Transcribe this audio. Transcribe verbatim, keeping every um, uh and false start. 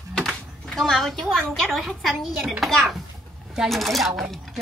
Con mời cô chú ăn cháo đậu hạt xanh với gia đình con. Cha vô chảy đầu rồi.